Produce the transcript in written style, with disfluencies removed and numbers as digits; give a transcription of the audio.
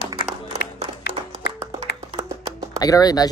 I can already measure.